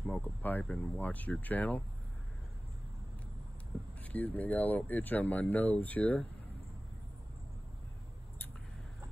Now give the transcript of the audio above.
Smoke a pipe and watch your channel. Excuse me, I got a little itch on my nose here.